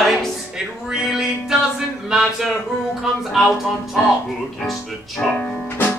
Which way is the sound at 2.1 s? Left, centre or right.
Centre.